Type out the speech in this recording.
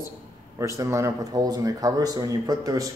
which then line up with holes in the cover. So when you put those